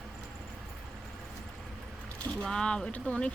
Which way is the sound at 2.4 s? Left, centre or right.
Centre.